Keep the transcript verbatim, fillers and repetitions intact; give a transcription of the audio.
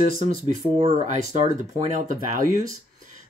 Systems before I started to point out the values.